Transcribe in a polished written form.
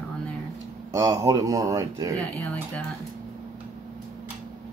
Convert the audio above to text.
On there. Hold it more right there. Yeah, like that.